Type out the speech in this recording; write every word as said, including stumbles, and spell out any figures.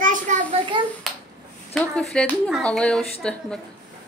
Arkadaşlar bakın. Çok üfledin mi? Havaya uçtu. Bak.